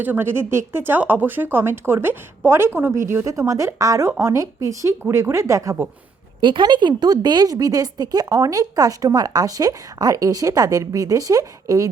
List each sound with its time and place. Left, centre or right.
0.0 s speech: right
3.2 s speech: right
6.7 s speech: right